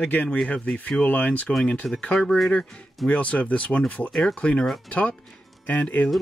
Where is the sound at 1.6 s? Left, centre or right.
Centre.